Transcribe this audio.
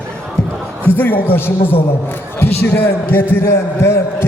Hızır yoldaşımız olan, pişiren, getiren, dert,